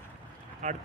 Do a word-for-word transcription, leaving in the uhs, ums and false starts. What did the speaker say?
അടുത്ത.